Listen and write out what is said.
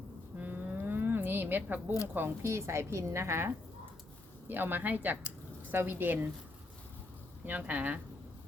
นี่เม็ดผักบุ้งของพี่สายพินนะคะ ที่เอามาให้จากสวีเดน พี่น้องคะ